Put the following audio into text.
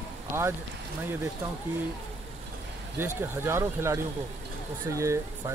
आज मैं ये देखता हूँ कि देश के हज़ारों खिलाड़ियों को उससे ये फ़ायदा।